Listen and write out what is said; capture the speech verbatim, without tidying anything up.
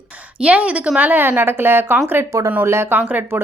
ஏன் இதுக்கு மேலே நடக்கலை? காங்க்ரீட் போடணும்ல, காங்க்ரீட் போடு.